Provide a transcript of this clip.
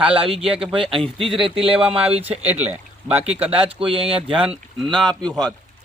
ખ્યાલ આવી ગયા કે ભાઈ, અહીંથી જ રેતી લેવામાં આવી છે, એટલે બાકી કદાચ કોઈ અહીંયા ધ્યાન ન આપ્યું હોત.